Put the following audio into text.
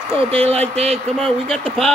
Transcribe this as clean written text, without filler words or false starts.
Go, Daylight Dave. Come on, we got the power.